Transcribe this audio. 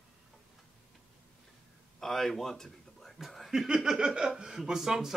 I want to be the black guy. But sometimes.